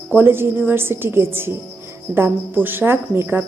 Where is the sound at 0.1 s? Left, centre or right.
Right.